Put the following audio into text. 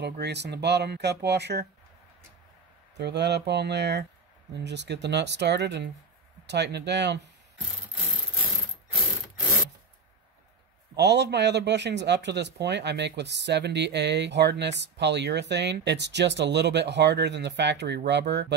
Little grease in the bottom cup washer. Throw that up on there. And just get the nut started and tighten it down. All of my other bushings up to this point I make with 70A hardness polyurethane. It's just a little bit harder than the factory rubber, but